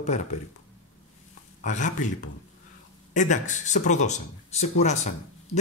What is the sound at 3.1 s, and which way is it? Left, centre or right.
Speech, centre.